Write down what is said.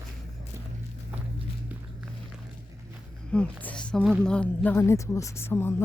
Evet, Samandağ, lanet olası Samandağ.